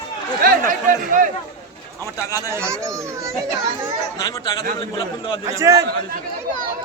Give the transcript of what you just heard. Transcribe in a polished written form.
আমার টাকা দেয় না, আমার টাকা দিয়ে গোলাপ ফুল দেওয়ার।